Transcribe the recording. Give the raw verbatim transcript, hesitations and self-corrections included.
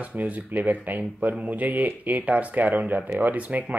Music playback time, पर मुझे ये एट आवर्स के अराउंड जाता है। और इसमें एक।